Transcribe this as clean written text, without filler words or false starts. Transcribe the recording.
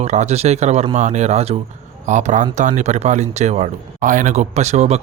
రాజశేఖరవర్మ అనే రాజు ఆ ప్రాంతాన్ని పరిపాలించేవాడు. ఆయన గొప్ప శివభక్తుడు.